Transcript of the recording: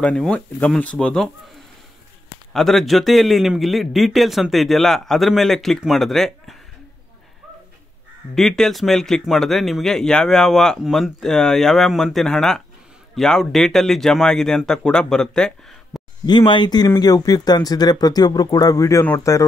ನೀವು ಗಮನಿಸ್ಬೋದು. ಅದರ ಜೊತೆಯಲ್ಲಿ ನಿಮಗಿಲ್ಲಿ ಡೀಟೇಲ್ಸ್ ಅಂತ ಇದೆಯಲ್ಲ, ಅದರ ಮೇಲೆ ಕ್ಲಿಕ್ ಮಾಡಿದ್ರೆ, ಡೀಟೇಲ್ಸ್ ಮೇಲೆ ಕ್ಲಿಕ್ ಮಾಡಿದ್ರೆ ನಿಮಗೆ ಯಾವ್ಯಾವ ಮಂತಿನ ಹಣ ಯಾವ ಡೇಟಲ್ಲಿ ಜಮಾ ಆಗಿದೆ ಅಂತ ಕೂಡ ಬರುತ್ತೆ. ಈ ಮಾಹಿತಿ ನಿಮಗೆ ಉಪಯುಕ್ತ ಅನಿಸಿದರೆ ಪ್ರತಿಯೊಬ್ಬರು ಕೂಡ ವಿಡಿಯೋ ನೋಡ್ತಾ ಇರೋ.